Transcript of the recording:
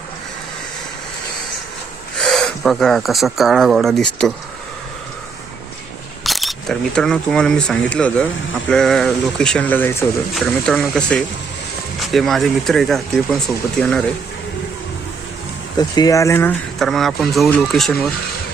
बघा कसा काळा घोडा दिसतो. तर मित्रांनो, तुम्हाला मी सांगितलं होतं आपल्या लोकेशनला जायचं होतं. तर मित्रांनो, कसं आहे, ते माझे मित्र आहे का, ते पण सोबत येणार आहे. तर ते आले ना, तर मग आपण जाऊ लोकेशनवर.